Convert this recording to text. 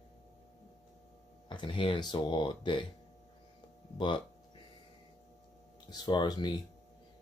I can hand sew all day. But as far as me